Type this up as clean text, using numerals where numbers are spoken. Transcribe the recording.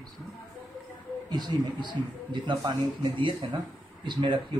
इसी में जितना पानी उसमें दिए थे ना, इसमें रखिए।